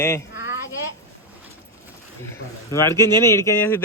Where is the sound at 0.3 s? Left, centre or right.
Left.